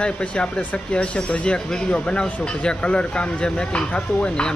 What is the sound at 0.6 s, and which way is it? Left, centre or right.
Speech, left.